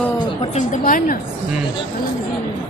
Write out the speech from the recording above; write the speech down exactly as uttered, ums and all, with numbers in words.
بٽڻ دٻائي نه.